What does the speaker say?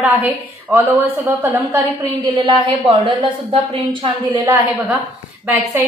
आहे. All over सगळं Kalamkari print दिलेला आहे. बॉर्डरला सुद्धा प्रिंट छान दिलेला आहे बघा. Back side.